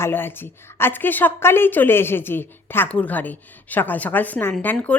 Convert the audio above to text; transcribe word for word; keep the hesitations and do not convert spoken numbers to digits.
ভালো আছি। আজকে সকালেই চলে এসেছি ঠাকুর ঘরে। সকাল সকাল স্নান টান করে।